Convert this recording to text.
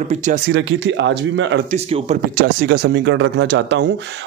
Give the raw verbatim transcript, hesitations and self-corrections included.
पिचासी रखी थी, आज भी मैं अड़तीस के ऊपर पिचासी का समीकरण रखना चाहता हूं।